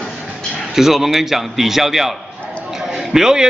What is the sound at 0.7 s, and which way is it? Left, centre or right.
A man's voice, centre.